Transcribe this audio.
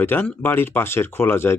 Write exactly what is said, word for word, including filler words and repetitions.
ময়দান, বাড়ির পাশের খোলা জায়গা।